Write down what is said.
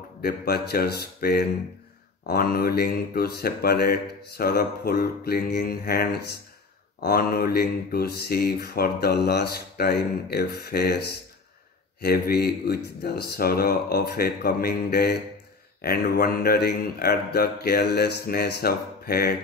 Departure's pain, unwilling to separate sorrowful clinging hands, unwilling to see for the last time a face heavy with the sorrow of a coming day, and wondering at the carelessness of fate.